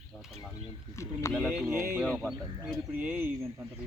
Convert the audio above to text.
ఇప్పుడు మీరు ఉపయోగపడుతుంది. మీరు ఇప్పుడు ఏ ఈవెంట్ అంటారు?